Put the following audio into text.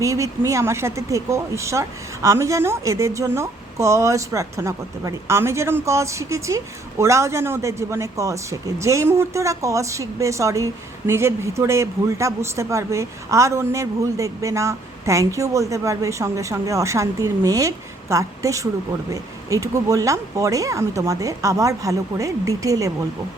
Be with me, আমার সাথে থেকো ঈশ্বর, আমি যেন এদের জন্য কজ প্রার্থনা করতে পারি। আমি যেরকম কজ শিখেছি, ওরাও যেন ওদের জীবনে কজ শেখে। যেই মুহূর্তে ওরা কজ শিখবে, সরি, নিজের ভিতরে ভুলটা বুঝতে পারবে, আর অন্যের ভুল দেখবে না, thank you বলতে পারবে, সঙ্গে সঙ্গে অশান্তির মেঘ কাটতে শুরু করবে। এইটুকু বললাম, পরে আমি তোমাদের আবার ভালো করে ডিটেলে বলবো।